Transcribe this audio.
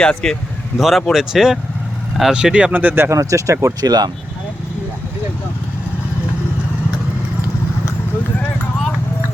আজকে ধরা পড়েছে, আর সেটি আপনাদের দেখানোর চেষ্টা করছিলাম।